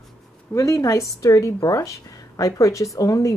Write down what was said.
Really nice sturdy brush. I purchased only